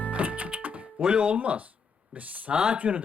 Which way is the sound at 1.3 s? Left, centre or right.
Right.